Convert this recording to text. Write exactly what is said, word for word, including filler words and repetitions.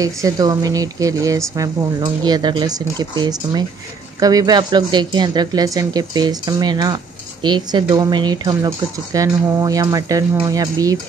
एक से दो मिनट के लिए इसमें भून लूँगी अदरक लहसुन के पेस्ट में। कभी भी आप लोग देखें अदरक लहसुन के पेस्ट में ना एक से दो मिनट हम लोग को चिकन हो या मटन हो या बीफ।